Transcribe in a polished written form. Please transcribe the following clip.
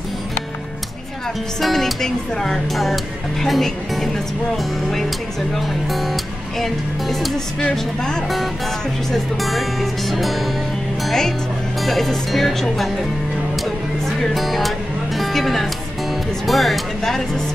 We have so many things that are pending in this world, the way that things are going. And this is a spiritual battle. Scripture says the word is a sword, right? So it's a spiritual weapon. The Spirit of God has given us His word, and that is a